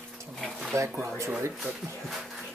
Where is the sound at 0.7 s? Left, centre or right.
Right.